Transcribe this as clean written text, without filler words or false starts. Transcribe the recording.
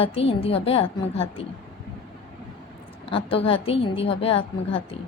হিন্দি হবে আত্মঘাতী। আত্মঘাতী হিন্দি হবে আত্মঘাতী।